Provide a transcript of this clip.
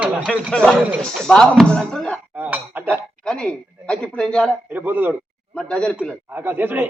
బావ మొగడు అంటారుగా. అంటే కానీ అయితే ఇప్పుడు ఏం చేయాలి? రేపు పొద్దుతోడు. మరి డజన్ పిల్లలు. ఆకాశేసుడే.